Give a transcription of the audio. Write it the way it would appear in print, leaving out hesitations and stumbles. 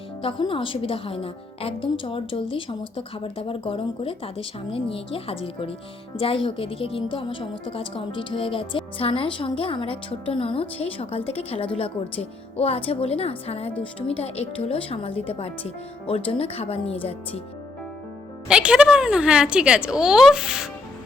তখন না অসুবিধা হয় না, একদম চট জলদি সমস্ত খাবার দাবার গরম করে তাদের সামনে নিয়ে গিয়ে হাজির করি। যাই হোক, এদিকে কিন্তু আমার সমস্ত কাজ কমপ্লিট হয়ে গেছে। সানায়ের সঙ্গে আমার এক ছোট্ট ননদ সেই সকাল থেকে খেলাধুলা করছে। ও আছে বলে না সানায়ের দুষ্টুমিটা একটু হলেও সামাল দিতে পারছি। ওর জন্য খাবার নিয়ে যাচ্ছি। এই খেতে পারো না? হ্যাঁ ঠিক আছে। ওফ।